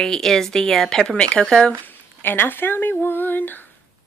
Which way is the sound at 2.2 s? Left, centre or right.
Left.